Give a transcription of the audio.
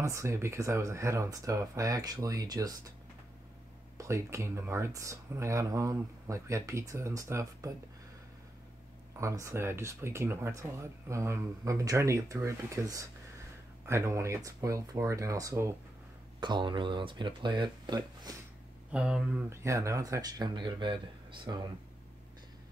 Honestly, because I was ahead on stuff, I actually just played Kingdom Hearts when I got home. Like, we had pizza and stuff, but honestly, I just played Kingdom Hearts a lot. I've been trying to get through it because I don't want to get spoiled for it, and also Colin really wants me to play it, but yeah, now it's actually time to go to bed, so.